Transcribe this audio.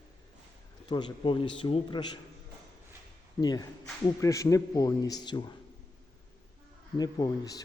Теж повністю упряж. Ні, упряж не повністю. Не повністю.